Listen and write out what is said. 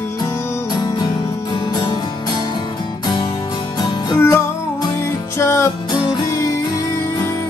Lonely チャップリン。